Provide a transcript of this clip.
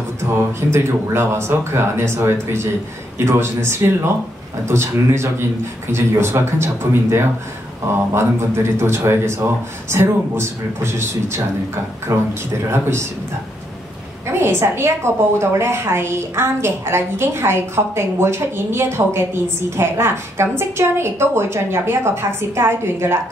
부터 힘들게 올라와서 그 안에서의 또 이제 이루어지는 스릴러, 또 장르적인 굉장히 요소가 큰 작품인데요. 많은 분들이 또 저에게서 새로운 모습을 보실 수 있지 않을까 그런 기대를 하고 있습니다. 咁其實呢一個報道咧係啱嘅，係啦，已經係確定會出演呢一套嘅電視劇啦。咁即將咧亦都會進入呢一個拍攝階段嘅啦。